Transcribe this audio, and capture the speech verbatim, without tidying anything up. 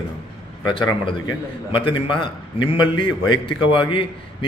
ಪ್ರಚಾರ ಮಾಡೋದಕ್ಕೆ ಮತ್ತು ನಿಮ್ಮ ನಿಮ್ಮಲ್ಲಿ ವೈಯಕ್ತಿಕವಾಗಿ.